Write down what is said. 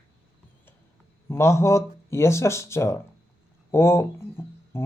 মহৎ যশশ্চ ও।